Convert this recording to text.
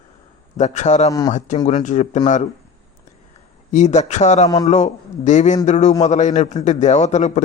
దక్షారామ మహత్యం గురించి చెప్తున్నారు. ఈ దక్షారామంలో దేవేంద్రుడు మొదలైనటువంటి దేవతలు